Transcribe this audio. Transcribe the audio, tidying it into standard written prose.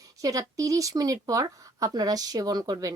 সেটা 30 মিনিট পর আপনারা সেবন করবেন।